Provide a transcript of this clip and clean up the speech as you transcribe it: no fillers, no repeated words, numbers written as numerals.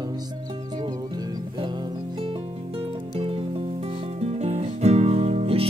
Złotych gwiazd.